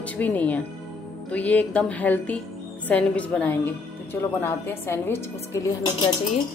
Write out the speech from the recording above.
कुछ भी नहीं है। तो ये एकदम हेल्थी सैंडविच बनाएंगे। तो चलो बनाते हैं सैंडविच। उसके लिए हमें क्या चाहिए?